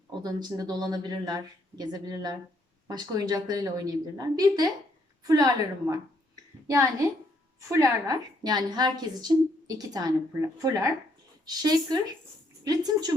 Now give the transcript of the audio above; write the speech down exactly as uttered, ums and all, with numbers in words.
Odanın içinde dolanabilirler, gezebilirler. Başka oyuncaklarıyla oynayabilirler. Bir de fularlarım var. Yani fularlar, yani herkes için iki tane fular. Shaker, ritim çubuğu.